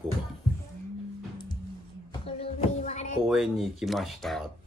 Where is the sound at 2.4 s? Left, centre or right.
Left.